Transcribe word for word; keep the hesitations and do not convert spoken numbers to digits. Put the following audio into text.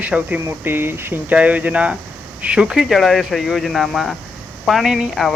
સૌથી મોટી સિંચાઈ યોજના સુખી જળાશય યોજનામાં પાણીની આવક.